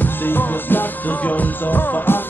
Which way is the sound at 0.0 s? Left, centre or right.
Left.